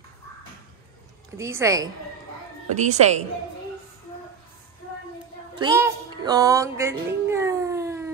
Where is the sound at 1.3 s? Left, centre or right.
Centre.